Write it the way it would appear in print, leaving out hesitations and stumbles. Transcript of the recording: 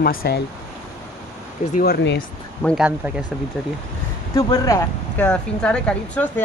Massa ell, que es diu Ernest. M'encanta aquesta pizzeria. Tu, pues res, que fins ara, Caripso.